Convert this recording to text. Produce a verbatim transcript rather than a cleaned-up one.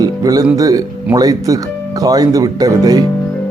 விழுந்து முளைத்து காய்ந்து விட்ட விதை.